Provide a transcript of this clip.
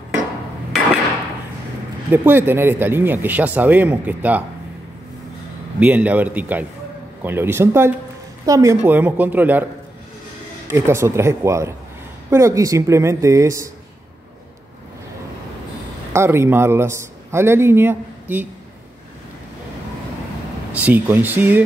Después de tener esta línea que ya sabemos que está bien la vertical con la horizontal, también podemos controlar estas otras escuadras. Pero aquí simplemente es arrimarlas a la línea y si coincide.